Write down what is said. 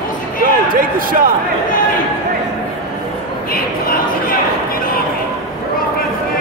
Go, take the shot.